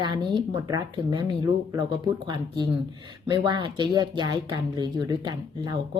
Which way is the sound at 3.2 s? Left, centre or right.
Centre.